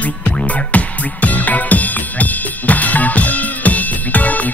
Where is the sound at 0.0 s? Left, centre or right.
Left.